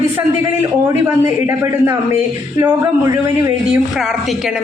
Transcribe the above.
പ്രതിസന്ധികളിൽ ഓടിവന്ന് ഇടപെടുന്ന അമ്മേ, ലോകം മുഴുവനു വേണ്ടിയും പ്രാർത്ഥിക്കണം.